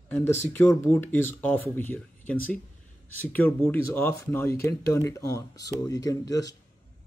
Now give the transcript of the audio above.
And the secure boot is off over here. You can see secure boot is off. Now you can turn it on. So you can just